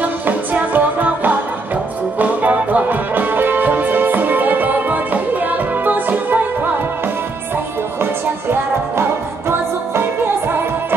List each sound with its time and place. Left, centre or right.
0.6 s music: right
8.0 s music: right